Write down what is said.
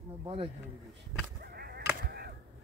Mübarek günüdür.